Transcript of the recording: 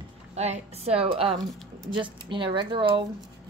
Alright, so just, you know, regular old